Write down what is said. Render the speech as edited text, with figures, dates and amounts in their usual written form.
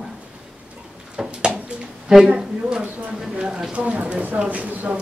はい。如果说这个供养的时候是说。